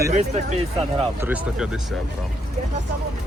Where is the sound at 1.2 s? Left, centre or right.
Centre.